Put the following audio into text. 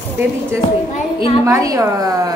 Baby ஜெஸ்ஸி, இந்த மாதிரி.